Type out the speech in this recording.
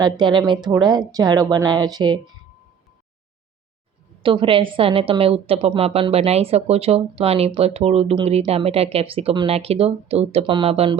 અત્યારે મેં થોડા જાડો બનાવ્યો છે. તો ફ્રેન્ડ્સ, આને તમે ઉત્તપમમાં પણ બનાવી શકો છો. તો આની ઉપર થોડું ડુંગળી, ટામેટાં, કેપ્સિકમ નાખી દો તો ઉત્તપમમાં પણ.